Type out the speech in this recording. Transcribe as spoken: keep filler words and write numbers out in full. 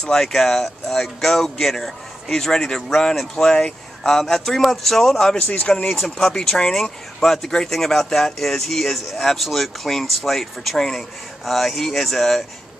Like a, a go-getter. He's ready to run and play. Um, at three months old, obviously he's gonna need some puppy training, but the great thing about that is he is absolute clean slate for training. Uh, he is a